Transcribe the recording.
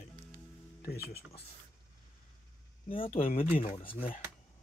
停止をします。で、あと MD の方ですね。